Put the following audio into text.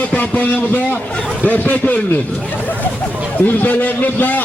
Kampanyamıza destek veriniz. İmzalarınızla.